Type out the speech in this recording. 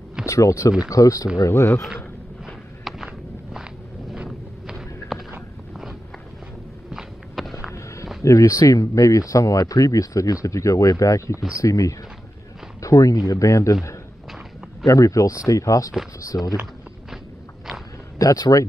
It's relatively close to where I live. If you've seen maybe some of my previous videos, if you go way back, you can see me touring the abandoned Emeryville State Hospital facility. That's right.